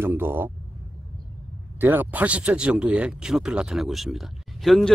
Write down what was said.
정도, 대략 80cm 정도의 키높이를 나타내고 있습니다. 현재.